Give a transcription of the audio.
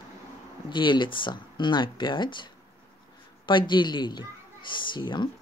Делится на 5. Поделили 7.